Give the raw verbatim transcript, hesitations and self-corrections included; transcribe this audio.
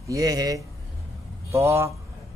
ये है तो।